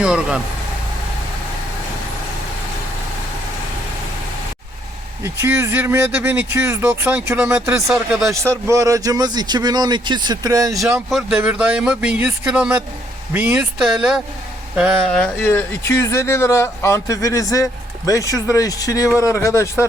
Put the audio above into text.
Yorgan. 227.290 kilometresi arkadaşlar. Bu aracımız 2012 Citroen Jumper, devir daimi 1100 kilometre, 1100 TL, 250 lira antifrizi, 500 lira işçiliği var arkadaşlar.